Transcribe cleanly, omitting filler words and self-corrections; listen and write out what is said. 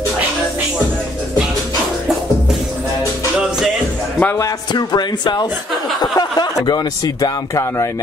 You know what I'm saying? My last two brain cells. I'm going to see DomCon right now.